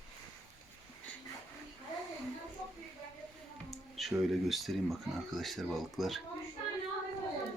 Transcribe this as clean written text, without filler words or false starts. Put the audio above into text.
Şöyle göstereyim bakın arkadaşlar balıklar.